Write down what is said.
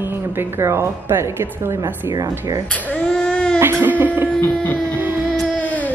Being a big girl, but it gets really messy around here.